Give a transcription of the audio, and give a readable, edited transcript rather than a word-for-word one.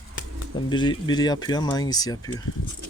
Biri yapıyor ama hangisi yapıyor?